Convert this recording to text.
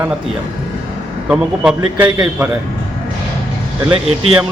નથી એમ. તો અમુક પબ્લિક કઈ કઈ ફરે? એટલે એટીએમ.